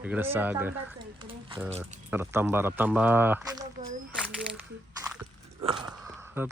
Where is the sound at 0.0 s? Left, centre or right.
Centre.